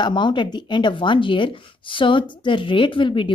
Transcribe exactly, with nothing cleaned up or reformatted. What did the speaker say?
Amount at the end of one year, so the rate will be